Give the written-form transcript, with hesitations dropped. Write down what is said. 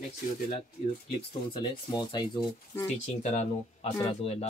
Next ಇವತ್ತೆಲ್ಲ ಇದು clip stones ಅಲ್ಲೇ small size, stitching ತರಾನು ಆ ತರದ್ದು ಎಲ್ಲ.